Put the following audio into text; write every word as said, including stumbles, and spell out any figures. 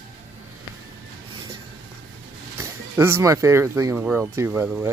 This is my favorite thing in the world, too, by the way.